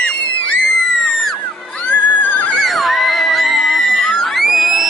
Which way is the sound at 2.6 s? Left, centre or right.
Centre.